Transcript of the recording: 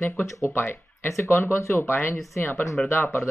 हैं कुछ उपाय। ऐसे कौन कौन से उपाय हैं जिससे यहाँ पर मृदा अपरदन।